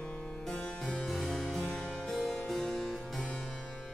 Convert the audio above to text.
(no speech)